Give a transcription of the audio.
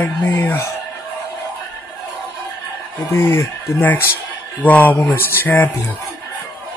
Me will be the next Raw Women's Champion.